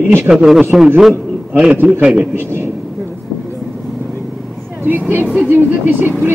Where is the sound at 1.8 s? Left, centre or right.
Centre.